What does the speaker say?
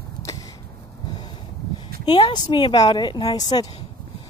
He asked me about it, and I said,